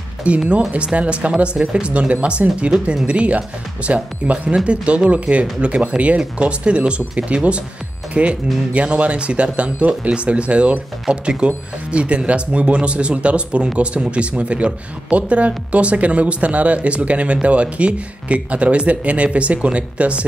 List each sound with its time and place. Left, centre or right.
0.2 s speech: right